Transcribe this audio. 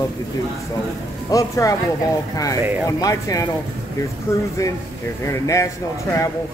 Love to do. So I love travel of all kinds. Bam. On my channel, there's cruising, there's international travel.